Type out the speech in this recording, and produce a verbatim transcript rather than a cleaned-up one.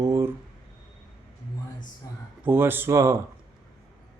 ભૂર ભુવસ્વઃ.